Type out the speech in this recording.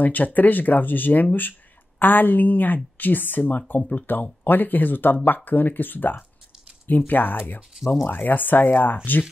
A 3 graus de Gêmeos, alinhadíssima com Plutão. Olha que resultado bacana que isso dá. Limpe a área. Vamos lá, essa é a dica.